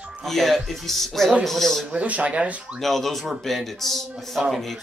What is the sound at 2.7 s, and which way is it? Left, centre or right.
Speech, centre.